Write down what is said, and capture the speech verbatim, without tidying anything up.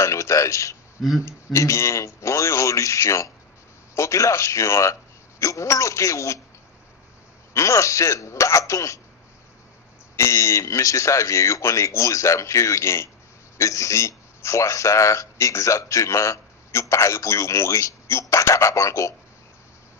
An otaj. Ebyen, gon revolisyon. Popilasyon an, yo bloke wout, manchèt, baton. E mesye Savyen yo konnen gwo zam ke yo gen. Yo di, fwa sa, egzakteman, yo pare pou yo mouri. Yo pa kapab ankò.